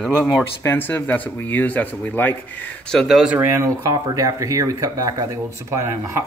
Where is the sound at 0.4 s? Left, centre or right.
Left.